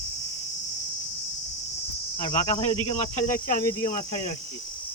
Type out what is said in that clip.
আর বাঁকা ভাই ওদিকে মাছ ছাড়িয়ে রাখছি, আমি এদিকে মাছ ছাড়িয়ে রাখছি।